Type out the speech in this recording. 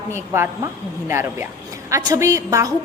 એક વાતમાં હું હિના રવ્યા. આ છબી બાહુબલી.